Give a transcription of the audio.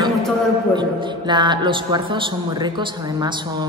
Todo el pueblo. Los cuarzos son muy ricos, además son